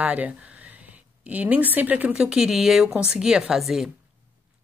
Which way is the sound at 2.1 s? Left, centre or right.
Centre.